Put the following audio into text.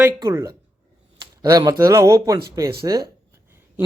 அறைக்குள்ள, அதாவது மற்றதெல்லாம் ஓப்பன் ஸ்பேஸு.